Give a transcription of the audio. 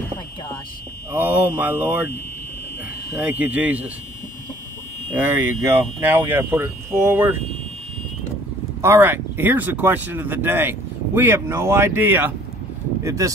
Oh my gosh. Oh my Lord. Thank you, Jesus. There you go. Now we got to put it forward. All right, here's the question of the day. We have no idea if this